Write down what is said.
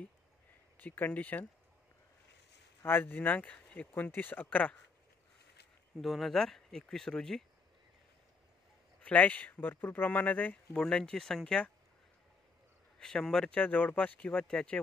ची कंडिशन आज दिनांक 29/11/2021 रोजी. फ्लॅश भरपूर प्रमाणात आहे. बोंडांची संख्या 100च्या जवळपास किंवा त्याचे.